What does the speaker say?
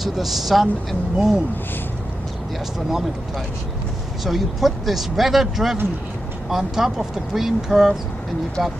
To the sun and moon, the astronomical type. So you put this weather-driven on top of the green curve and you got